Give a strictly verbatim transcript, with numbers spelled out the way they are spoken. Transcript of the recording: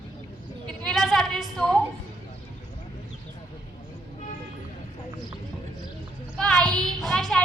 कितवीला जातेस तू? अगं आई, मला.